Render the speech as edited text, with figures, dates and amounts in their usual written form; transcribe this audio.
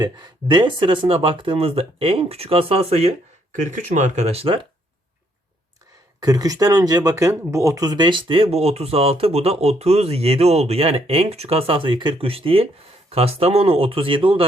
D sırasına baktığımızda en küçük asal sayı 43 mü arkadaşlar? 43'ten önce bakın bu 35'ti, bu 36, bu da 37 oldu. Yani en küçük asal sayı 43 değil. Kastamonu 37 oldu.